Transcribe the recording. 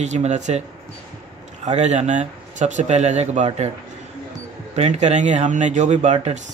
की मदद से आगे जाना है। सबसे पहले आ जाएगा बारटेड, प्रिंट करेंगे। हमने जो भी बारटेड।